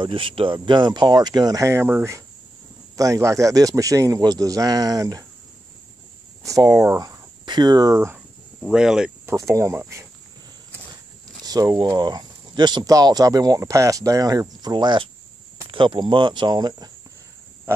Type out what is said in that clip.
Just gun parts, gun hammers, things like that. This machine was designed for pure Relic performance. So just some thoughts I've been wanting to pass down here for the last couple of months on it.